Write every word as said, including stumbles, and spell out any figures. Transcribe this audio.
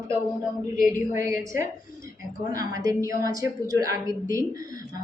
মোটামুটি রেডি হয়ে গেছে। এখন আমাদের নিয়ম আছে পুজোর আগের দিন।